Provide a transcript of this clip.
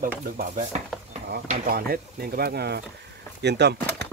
Được bảo vệ. Đó, an toàn hết nên các bác yên tâm.